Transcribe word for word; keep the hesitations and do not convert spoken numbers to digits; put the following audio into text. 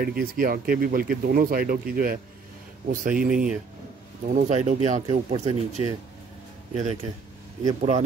की इसकी आंखें भी, बल्कि दोनों साइडों की जो है वो सही नहीं है, दोनों साइडों की आंखें ऊपर से नीचे है। ये देखें, ये पुरानी।